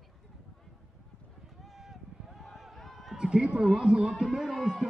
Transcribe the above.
It's a keeper, Russell up the middle.